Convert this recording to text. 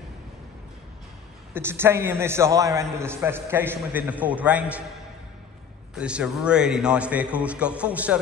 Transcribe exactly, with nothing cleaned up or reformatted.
The Titanium is the higher end of the specification within the Ford range. But this is a really nice vehicle. It's got full service.